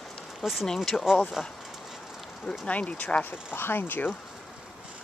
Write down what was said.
Listening to all the Route 90 traffic behind you.